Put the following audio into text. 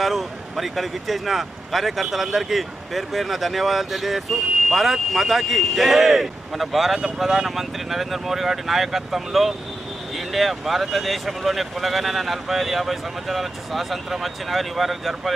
గారు మరి ఇక్కడికి ఇచ్చేసిన కార్యకర్తలందరికీ పేరు పేరున ధన్యవాదాలు తెలియజేస్తూ భారత్ మాతాకి జై. మన భారత ప్రధానమంత్రి నరేంద్ర మోడీ గారి నాయకత్వంలో ఇండియా భారతదేశంలోనే కులగణన 45-50 సంవత్సరాల స్వాతంత్రం వచ్చినా కానీ ఇవరకు.